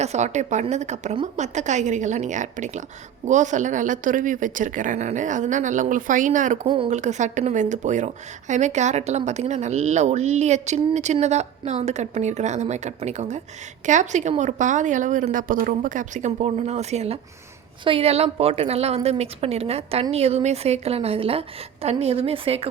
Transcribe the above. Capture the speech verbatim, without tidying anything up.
சாட்டே பண்ணதுக்கப்புறமா மற்ற காய்கறிகள்லாம் நீங்கள் ஆட் பண்ணிக்கலாம். கோஸெல்லாம் நல்லா துருவி வச்சுருக்கிறேன் நான். அதுனா நல்லா உங்களுக்கு ஃபைனாக இருக்கும், உங்களுக்கு சட்டுன்னு வெந்து போயிடும். அதுமாதிரி கேரட்டெல்லாம் பார்த்திங்கன்னா நல்லா ஒல்லியாக சின்ன சின்னதாக நான் வந்து கட் பண்ணியிருக்கிறேன். அந்த மாதிரி கட் பண்ணிக்கோங்க. கேப்சிகம் ஒரு பாதி அளவு இருந்தால் போதும், ரொம்ப கேப்சிகம் போடணுன்னு அவசியம் இல்லை. ஸோ இதெல்லாம் போட்டு நல்லா வந்து மிக்ஸ் பண்ணிடுங்க. தண்ணி எதுவுமே சேர்க்கலை நான் இதில், தண்ணி எதுவுமே சேர்க்க.